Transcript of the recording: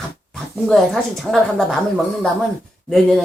바쁜 거야. 사실 장가를 간다 마음을 먹는다면 내년에.